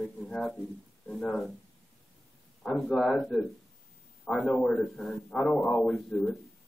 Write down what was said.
Make me happy. And I'm glad that I know where to turn. I don't always do it.